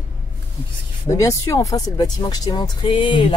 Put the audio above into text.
Qu'est-ce qu'ils font? Bah, bien sûr, enfin, c'est le bâtiment que je t'ai montré.